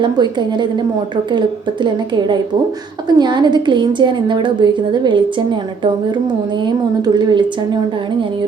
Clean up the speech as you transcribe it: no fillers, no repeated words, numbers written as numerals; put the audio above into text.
വെള്ളം പോയി കഴിഞ്ഞാൽ ഇതിന്റെ മോട്ടറൊക്കെ എളുപ്പത്തിൽ തന്നെ കേടായി പോകും. അപ്പോൾ ഞാനിത് ക്ലീൻ ചെയ്യാൻ ഇന്നിവിടെ ഉപയോഗിക്കുന്നത് വെളിച്ചെണ്ണയാണ് കേട്ടോ. വെറും 3 തുള്ളി വെളിച്ചെണ്ണ കൊണ്ടാണ് ഞാൻ ഈ